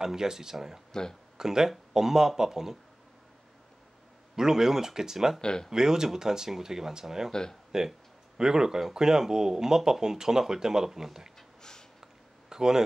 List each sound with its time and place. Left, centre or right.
0.0 s speech: centre
4.4 s speech: centre
5.4 s speech: left
5.7 s speech: centre
12.4 s speech: right